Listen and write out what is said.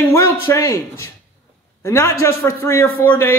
Will change. And not just for 3 or 4 days.